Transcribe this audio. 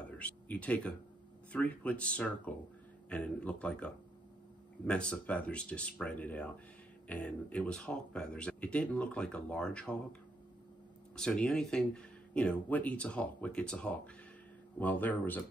You take a 3-foot circle and it looked like a mess of feathers just spread it out. And it was hawk feathers. It didn't look like a large hawk. So the only thing, you know, what eats a hawk? What gets a hawk? Well, there was a